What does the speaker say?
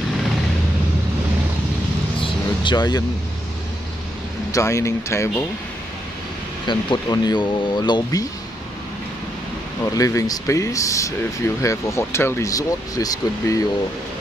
It's a giant dining table you can put on your lobby or living space. If you have a hotel resort, this could be your